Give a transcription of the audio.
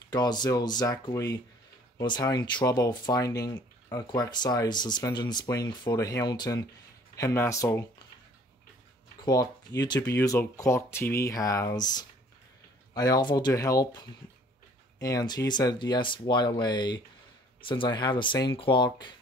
Godzilla Zachary was having trouble finding a correct size suspension spring for the Hamilton Headmaster clock YouTube user ClockTV has. I offered to help, and he said yes right away, since I have the same clock.